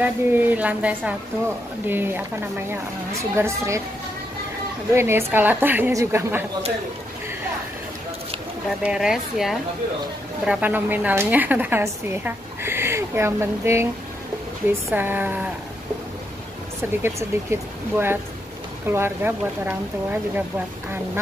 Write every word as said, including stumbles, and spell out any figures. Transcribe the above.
Di lantai satu di apa namanya uh, Sugar Street. Aduh, ini eskalatornya juga mati. Udah beres ya. Berapa nominalnya rahasia. Yang penting bisa sedikit-sedikit buat keluarga, buat orang tua, juga buat anak.